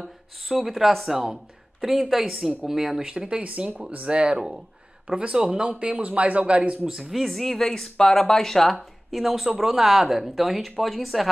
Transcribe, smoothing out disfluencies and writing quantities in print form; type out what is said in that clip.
Subtração. 35 menos 35, 0. Professor, não temos mais algarismos visíveis para baixar e não sobrou nada. Então a gente pode encerrar.